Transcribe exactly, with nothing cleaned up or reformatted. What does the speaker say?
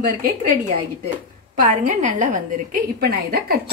Cake ready ஆகிட்டு பாருங்க, நல்லா வந்திருக்கு. இப்போ நான் இதை கட்.